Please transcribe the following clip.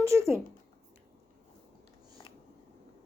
Gün.